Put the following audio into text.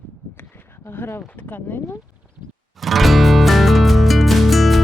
Грав тканину.